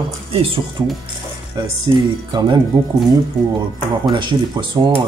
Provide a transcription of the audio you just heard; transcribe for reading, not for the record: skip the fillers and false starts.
Et surtout, c'est quand même beaucoup mieux pour pouvoir relâcher les poissons.